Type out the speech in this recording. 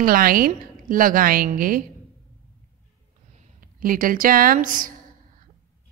Line लगाएंगे। Little champs.